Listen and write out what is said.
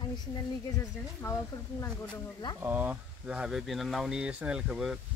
आंनि चेनेलनि गेजेरजों माबाफोर बुंनांगौ दङब्ला? जोंहा बे बिनानावनि चेनेलखौबो।